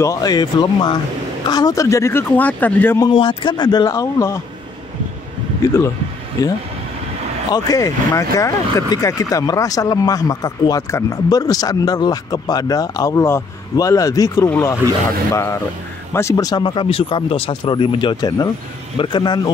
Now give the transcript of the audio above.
Dhaif, lemah. Kalau terjadi kekuatan, yang menguatkan adalah Allah. Gitu loh, ya. Oke, maka ketika kita merasa lemah, maka kuatkan, bersandarlah kepada Allah. Wala dzikrullahi akbar. Masih bersama kami Sukamto Sastro di Menjauh Channel. Berkenan.